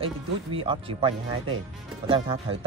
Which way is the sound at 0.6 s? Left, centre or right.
Centre.